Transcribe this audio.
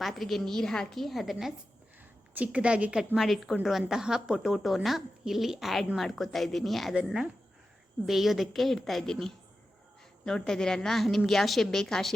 ಪಾತ್ರೆಗೆ ನೀರು ಹಾಕಿ ಅದನ್ನು ಚಿಕ್ಕದಾಗಿ ಕಟ್ ಮಾಡಿಟ್ಕೊಂಡಿರುವಂತಹ ಪೊಟೊಟೊನ ಇಲ್ಲಿ ಆ್ಯಡ್ ಮಾಡ್ಕೋತಾ ಇದ್ದೀನಿ. ಅದನ್ನು ಬೇಯೋದಕ್ಕೆ ಇಡ್ತಾ ಇದ್ದೀನಿ. ನೋಡ್ತಾ ಇದ್ದೀರಲ್ವಾ, ನಿಮ್ಗೆ ಯಾವ ಶೇಪ್ ಬೇಕು ಆ ಶೇಪ್.